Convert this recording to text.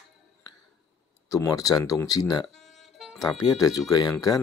Tumor jantung jinak, tapi ada juga yang ganas.